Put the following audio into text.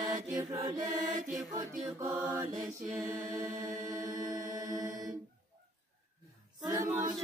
Ti rhole ti ko ti ko le she.